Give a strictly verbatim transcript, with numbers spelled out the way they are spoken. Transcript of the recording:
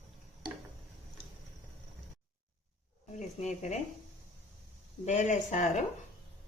ನೋಡಿ ಸ್ನೇಹಿತರೆ, ಬೇಳೆ ಸಾರು.